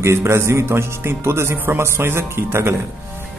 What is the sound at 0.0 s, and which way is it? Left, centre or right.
Speech, right.